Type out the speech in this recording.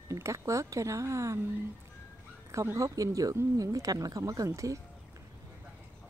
Mình cắt bớt cho nó không hút dinh dưỡng những cái cành mà không có cần thiết.